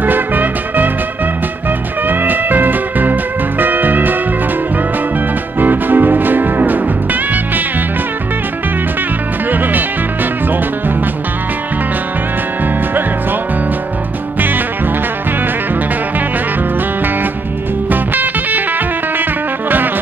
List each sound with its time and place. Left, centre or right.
0.0 s music: right
2.0 s music: right
5.6 s music: right
9.5 s music: right
17.8 s music: right